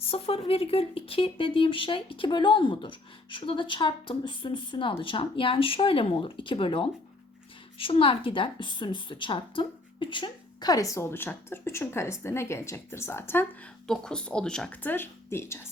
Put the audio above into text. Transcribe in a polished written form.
0,2 dediğim şey 2 bölü 10 mudur? Şurada da çarptım, üstün üstüne alacağım. Yani şöyle mi olur? 2 bölü 10. Şunlar gider, üstün üstü çarptım. 3'ün karesi olacaktır. 3'ün karesi de ne gelecektir zaten? 9 olacaktır diyeceğiz.